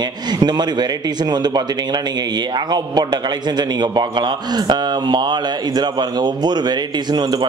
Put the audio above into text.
இந்த மாதிரி வெரைட்டிஸ்னு வந்து பார்த்துட்டீங்கன்னா நீங்கள் ஏகப்பட்ட கலெக்ஷன்ஸை நீங்கள் பார்க்கலாம். மாலை இதெல்லாம் பாருங்க, ஒவ்வொரு வெரைட்டிஸ்னு வந்து.